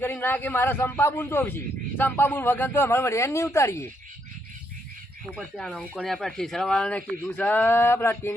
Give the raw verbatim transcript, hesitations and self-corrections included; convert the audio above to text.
કરી ના કે મારા સંપાબુન તો છે, સંપાબુન વગર તો અમારે વળિયા નહીં ઉતારીએ. તો પછી આ હું કોને આપણા ઠેસરાવાળાને કીધું છે, પેલા ટીન.